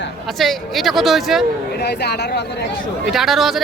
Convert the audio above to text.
আচ্ছা, এটা কত হয়েছে? এটা হয়েছে 18,100। এটা 18,000।